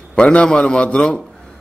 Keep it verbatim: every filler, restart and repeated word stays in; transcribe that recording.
పరిణామాలు మాత్రం.